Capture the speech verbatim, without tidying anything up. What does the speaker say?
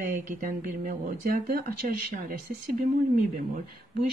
Gedən bir melodiyadır. Açar işarəsi si bemol, mi bemol. Bu.